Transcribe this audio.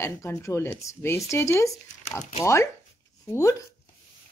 And control its wastages are called food.